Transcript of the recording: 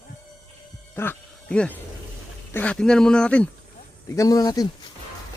Tara, tingnan. Teka, tingnan muna natin. Tingnan muna natin.